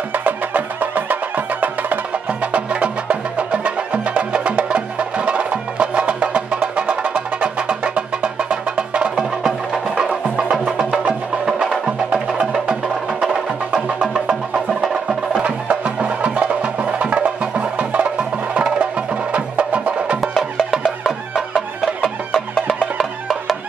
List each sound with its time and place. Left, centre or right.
0.1 s music: right
2.4 s music: right
11.4 s music: centre
15.4 s music: right
22.0 s music: centre